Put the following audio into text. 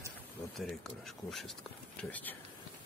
Loteryjko, Reszku, wszystko. Cześć.